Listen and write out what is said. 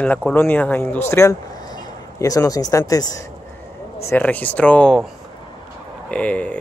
En la colonia industrial, y hace unos instantes se registró.